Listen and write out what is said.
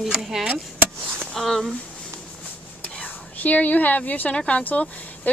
To have. Here you have your center console.